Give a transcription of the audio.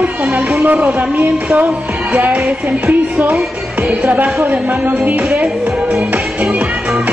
Con algunos rodamientos, ya es en piso, el trabajo de manos libres.